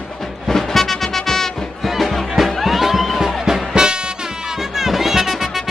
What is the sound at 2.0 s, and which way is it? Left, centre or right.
Music, centre.